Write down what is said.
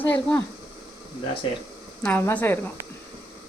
இருக்கும். தோசை. 4 மாதம் இருக்கும்.